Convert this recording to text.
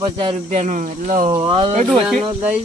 50 રૂપિયાનો, એટલે 100 રૂપિયાનો થઈ.